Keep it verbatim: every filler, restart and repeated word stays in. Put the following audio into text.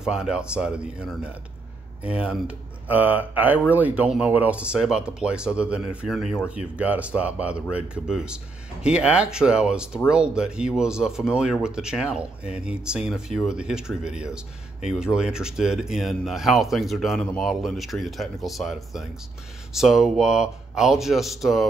Find outside of the internet. And uh, I really don't know what else to say about the place other than if you're in New York, you've got to stop by the Red Caboose. He actually, I was thrilled that he was uh, familiar with the channel and he'd seen a few of the history videos. He was really interested in uh, how things are done in the model industry, the technical side of things. So uh, I'll just uh,